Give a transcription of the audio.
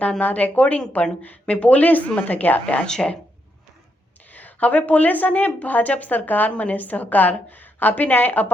Recording પણ મેં police મથકે આપ્યા છે. હવે પોલીસ અને ભાજપ સરકાર મને સહકાર આપી ન્યાય.